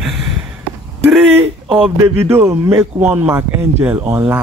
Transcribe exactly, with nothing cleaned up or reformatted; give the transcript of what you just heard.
Three of Davido make one Mark Angel online.